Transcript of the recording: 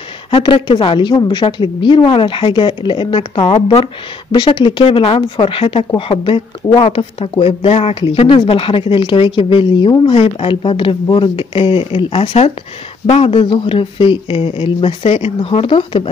هتركز عليهم بشكل كبير وعلى الحاجة لأنك تعبر بشكل كامل عن فرحتك وحبك وعاطفتك وإبداعك ليهم. بالنسبة لحركة الكواكب اليوم هيبقى البدر في برج الأسد بعد الظهر في المساء النهاردة، هتبقى.